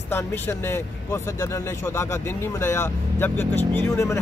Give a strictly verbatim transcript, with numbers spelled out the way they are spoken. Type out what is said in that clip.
Pakistan mission ने, consul general ने शुहदा का दिन नहीं मनाया, जबकि कश्मीरियों ने।